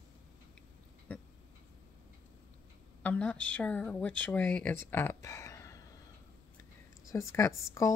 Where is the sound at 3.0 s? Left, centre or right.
Centre.